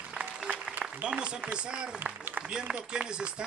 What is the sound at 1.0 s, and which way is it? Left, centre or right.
Speech, right.